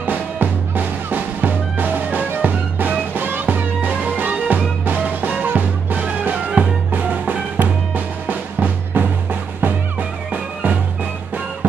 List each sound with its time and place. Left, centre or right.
0.0 s music: right